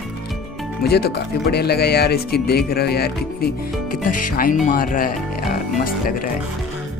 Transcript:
मुझे तो काफ़ी बढ़िया लगा यार इसकी, देख रहे हो यार कितना शाइन मार रहा है यार, मस्त लग रहा है।